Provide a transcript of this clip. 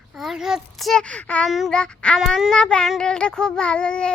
আর হচ্ছে আমার না প্যান্ডেলটা খুব ভালো।